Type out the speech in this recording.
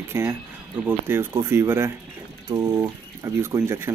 हैं और बोलते हैं उसको फीवर है, तो अभी उसको इंजेक्शन।